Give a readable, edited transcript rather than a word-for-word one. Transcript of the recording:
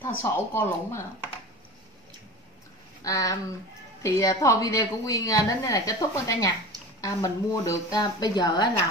Tha sổ co lụng mà. Thì thôi video của Nguyên đến đây là kết thúc rồi cả nhà. Mình mua được bây giờ là.